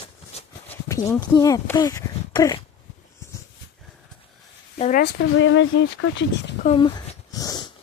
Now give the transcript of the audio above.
Pięknie. Prr, prr. Dobra, spróbujemy z nim skoczyć taką.